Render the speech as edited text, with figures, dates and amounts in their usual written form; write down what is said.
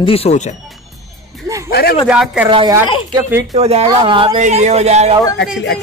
गंदी सोच है। अरे मजाक कर रहा हूँ यार, क्या फिट हो जाएगा वहाँ पे, ये हो जाएगा वो। एक्चुअली।